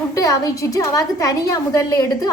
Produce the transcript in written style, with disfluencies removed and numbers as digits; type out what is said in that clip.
முட்டை அவிச்சிட்டு அவாக்கு தனியாக முதல்ல எடுத்து.